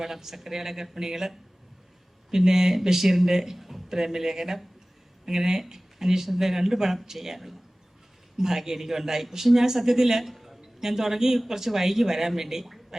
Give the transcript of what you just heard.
പടം സക്കറിയയുടെ ഗർഭിണികൾ, പിന്നെ ബഷീറിന്റെ പ്രേമലേഖനം, അങ്ങനെ അന്വേഷണത്തിന്റെ 2 പടം ചെയ്യാനുള്ള ഭാഗ്യം എനിക്കുണ്ടായി. പക്ഷെ ഞാൻ സത്യത്തിൽ തുടങ്ങി കുറച്ച് വൈകി വരാൻ വേണ്ടി.